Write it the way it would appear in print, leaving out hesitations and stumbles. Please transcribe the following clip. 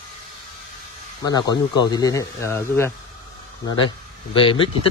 Bác nào có nhu cầu thì liên hệ giúp em. Là đây, về mic thì tất.